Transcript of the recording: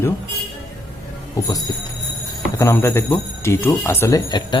উপস্থিত। এখন আমরা দেখব T2 আসলে একটা।